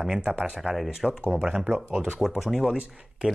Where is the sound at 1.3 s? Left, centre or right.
Centre.